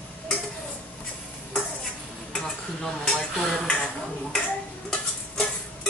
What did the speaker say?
ဂီၤခုလီၤမး ဝဲတိၢ်ဒၣ်ဂီၤခုမး.